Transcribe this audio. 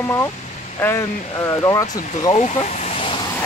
Allemaal. En dan laat ze het drogen.